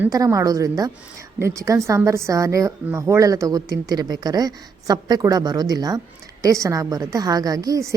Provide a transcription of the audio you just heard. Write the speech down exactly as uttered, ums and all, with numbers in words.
ನಂತರ ಮಾಡೋದ್ರಿಂದ ನೀವು ಚಿಕನ್ ಸಾಂಬಾರು ಸಹ ಹೋಳೆಲ್ಲ ತಗೋ ತಿಂತಿರ್ಬೇಕಾದ್ರೆ ಸಪ್ಪೆ ಕೂಡ ಬರೋದಿಲ್ಲ, ಟೇಸ್ಟ್ ಚೆನ್ನಾಗಿ ಬರುತ್ತೆ. ಹಾಗಾಗಿ.